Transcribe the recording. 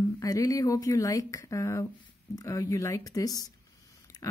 I really hope you liked this.